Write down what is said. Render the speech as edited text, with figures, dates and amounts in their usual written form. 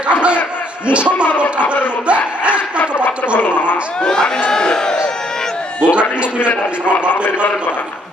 কাফের, মুসলমান এবং কাফেরের মধ্যে একমাত্র পার্থক্য হলো নামাজ। বুখারী মুসলিমের হাদিস, আমার বাপের ঘরের কথা।